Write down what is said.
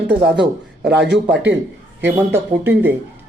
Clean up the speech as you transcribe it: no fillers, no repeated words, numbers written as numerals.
Jadhav, Raju Patil, Hemant Potinde.